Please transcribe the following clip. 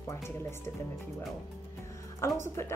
Writing a list of them, if you will. I'll also put